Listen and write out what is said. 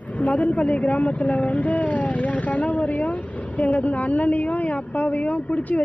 மதனப்பள்ளி கிராமத்தில் வந்து என் கணவரையும் எங்கள் அண்ணனையும் என் அப்பாவையும் பிடிச்சி.